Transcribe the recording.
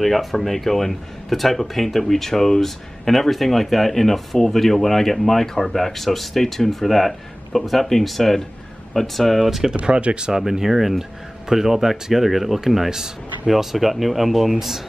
I got from Maaco and the type of paint that we chose and everything like that in a full video when I get my car back, so stay tuned for that. But with that being said, let's get the Project Saab in here and put it all back together, get it looking nice. We also got new emblems.